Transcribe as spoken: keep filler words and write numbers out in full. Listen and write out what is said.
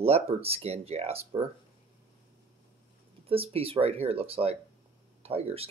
Leopard skin jasper. But this piece right here looks like tiger skin.